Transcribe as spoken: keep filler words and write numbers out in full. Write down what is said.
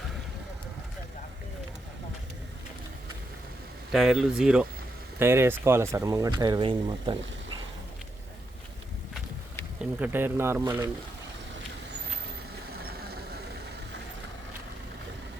టైర్లు zero. Tyre వేసుకోవాలి sir, ముంగట టైర్ పోయింది మొత్తానికి. వెనక టైర్ నార్మల్ ఉంది.